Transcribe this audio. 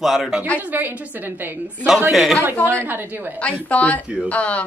Flattered. You're just very interested in things. So I feel like you want to learn how to do it. I thought Thank you.